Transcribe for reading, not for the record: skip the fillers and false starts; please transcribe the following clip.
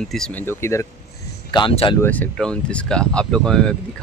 29 में, जो कि इधर काम चालू है सेक्टर 29 का। आप लोगों को मैं अभी दिखा।